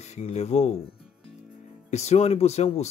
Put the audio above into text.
Fim levou. Esse ônibus é um